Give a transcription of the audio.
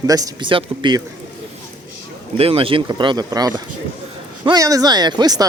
10,50 копійок. Дивна жінка, правда, правда. Ну, я не знаю, як ви ставитесь.